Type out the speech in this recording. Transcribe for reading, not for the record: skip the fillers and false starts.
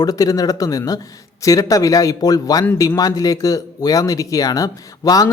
കൊടുത്തിരുന്നിടത്ത് നിന്ന് ചിരട്ട വില ഇപ്പോൾ വൻ ഡിമാൻഡിലേക്ക് ഉയർന്നിരിക്കുകയാണ്.